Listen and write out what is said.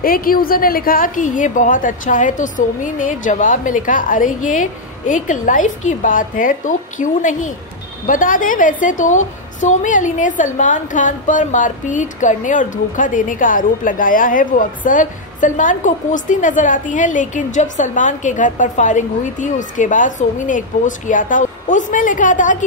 एक यूजर ने लिखा कि ये बहुत अच्छा है, तो सोमी ने जवाब में लिखा, अरे ये एक लाइफ की बात है तो क्यों नहीं। बता दें वैसे तो सोमी अली ने सलमान खान पर मारपीट करने और धोखा देने का आरोप लगाया है। वो अक्सर सलमान को कोसती नजर आती हैं, लेकिन जब सलमान के घर पर फायरिंग हुई थी उसके बाद सोमी ने एक पोस्ट किया था, उसमें लिखा था कि